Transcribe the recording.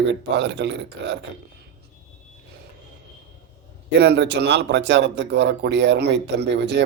வேட்பாளர்கள் இருக்கிறார்கள். ஏனென்று சொன்னால் பிரச்சாரத்துக்கு வரக்கூடிய அருமை தம்பி விஜய.